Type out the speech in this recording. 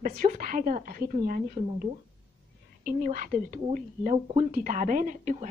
بس شفت حاجة وقفتني يعني في الموضوع، اني واحدة بتقول لو كنت تعبانة اوعي.